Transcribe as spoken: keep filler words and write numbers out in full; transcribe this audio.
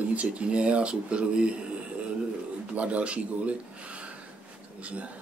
Třetině a soupeřovi dva další góly. Takže.